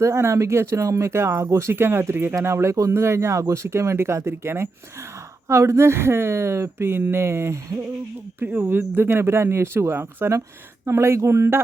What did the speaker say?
അനാമിക അച്ഛനും അമ്മയൊക്കെ ആഘോഷിക്കാൻ കാത്തിരിക്കുക. കാരണം അവളെ കൊന്നു കഴിഞ്ഞാൽ ആഘോഷിക്കാൻ വേണ്ടി കാത്തിരിക്കുകയാണേ. അവിടുന്ന് പിന്നെ ഇതിങ്ങനെ ഇവർ അന്വേഷിച്ച് പോവുക. അവസാനം നമ്മളെ ഈ ഗുണ്ട.